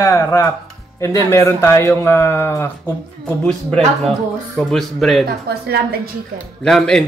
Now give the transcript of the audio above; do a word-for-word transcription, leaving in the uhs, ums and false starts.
Wrap. And then meron tayong uh, kubus bread, Ah, no? Kubus. Kubus bread. Tapos lamb and chicken. Lamb and